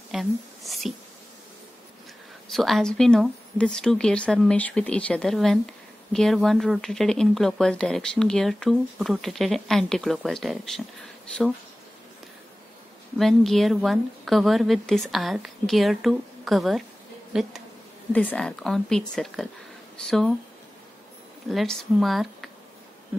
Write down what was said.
MC. So as we know, these two gears are meshed with each other. When gear 1 rotated in clockwise direction, gear 2 rotated in anti-clockwise direction. So when gear 1 cover with this arc, gear 2 cover with this arc on pitch circle. So let's mark.